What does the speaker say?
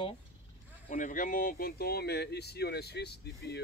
On est vraiment content, mais ici on est suisse depuis.